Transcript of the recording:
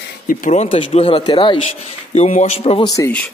E prontas as duas laterais, eu mostro para vocês.